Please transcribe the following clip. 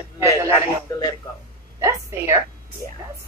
Let it go. That's fair. Yeah. That's